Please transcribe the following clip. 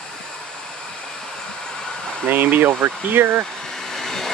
Maybe over here.